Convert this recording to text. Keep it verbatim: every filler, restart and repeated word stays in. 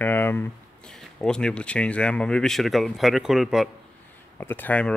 Um, I wasn't able to change them. I maybe should have got them powder coated, but at the time I